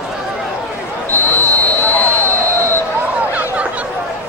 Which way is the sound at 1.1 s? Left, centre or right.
Left.